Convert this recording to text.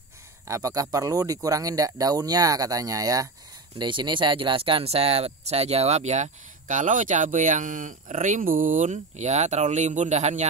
Apakah perlu dikurangin daunnya katanya ya. Di sini saya jelaskan, saya jawab ya. Kalau cabai yang rimbun ya, terlalu rimbun dahannya,